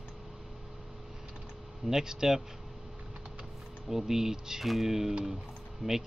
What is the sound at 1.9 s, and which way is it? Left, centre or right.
Speech, right.